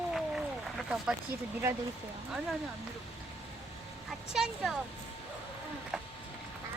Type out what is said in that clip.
이렇게 오빠 뒤에서 밀어드릴게요. 아니, 안 밀어. 같이 앉아.